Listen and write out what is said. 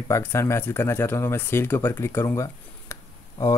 पाकिस्तान में हासिल करना चाहता हूँ तो मैं सेल के ऊपर क्लिक करूँगा और।